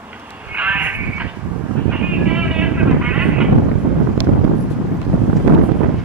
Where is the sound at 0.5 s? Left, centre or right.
Right.